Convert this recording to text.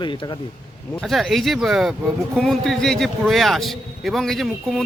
এই টাকা দিয়ে। আচ্ছা, এই যে মুখ্যমন্ত্রীর যে এই যে প্রয়াস এবং এই যে মুখ্যমন্ত্রী।